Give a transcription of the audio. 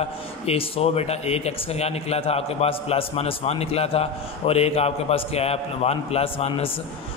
ये 100 बेटा एक एक्स का क्या निकला था आपके पास, प्लस माइनस 1 निकला था, और एक आपके पास क्या आया 1 प्लस माइनस।